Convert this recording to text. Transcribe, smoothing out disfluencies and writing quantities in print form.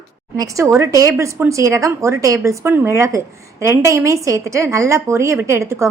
Next 1 table spoon சீரகம், 1 table spoon மிளகு ரெண்டையுமே சேர்த்துட்டு நல்லா பொரிய விட்டு எடுத்துக்கோங்க.